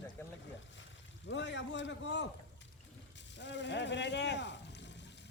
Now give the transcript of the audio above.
ওই আবু এবে কো।